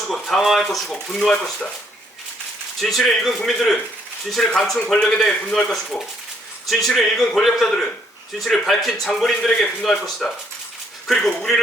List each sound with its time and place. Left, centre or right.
0.1 s a man's voice: centre
2.8 s a man's voice: centre
6.7 s a man's voice: centre